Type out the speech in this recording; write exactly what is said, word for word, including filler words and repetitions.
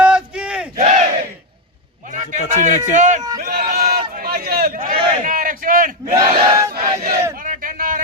भाजपाचे नेते. मराठ्यांना आरक्षण, मराठ्यांना.